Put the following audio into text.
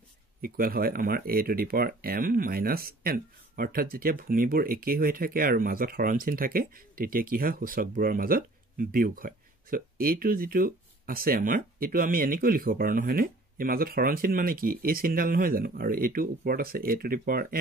Equal হয় আমাৰ a to the power m minus n। অৰ্থাৎ যেতিয়া ভূমিবোৰ একেই হৈ থাকে আৰু মাজত হৰণ চিন থাকে, তেতিয়া কি হয়? সূচকবোৰৰ মাজত বিয়োগ হয়। চ' এইটো যিটো আছে আমাৰ, এইটো আমি এনেকৈ লিখিব পাৰোঁ, নহয়নে? এই মাজত হৰণ চিন মানে কি? এই চিনডাল নহয় জানো? আৰু এইটো ওপৰত আছে a to the power.